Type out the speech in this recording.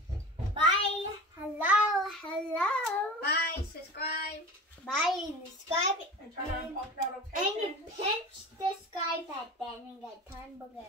Bye. Hello, hello. Bye, subscribe. Bye, and subscribe. And turn on post notifications. And pinch the subscribe button and get ton booger.